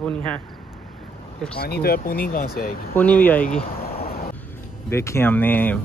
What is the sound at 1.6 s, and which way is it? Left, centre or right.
Speech, left.